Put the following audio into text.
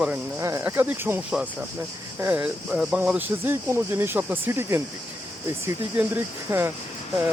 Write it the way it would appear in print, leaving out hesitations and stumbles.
পারেন, হ্যাঁ, একাধিক সমস্যা আছে। আপনি বাংলাদেশে যে কোনো জিনিস আপনার সিটি কেন্দ্রিক, এই সিটি কেন্দ্রিক।